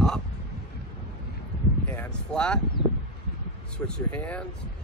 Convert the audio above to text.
Up, hands flat, switch your hands.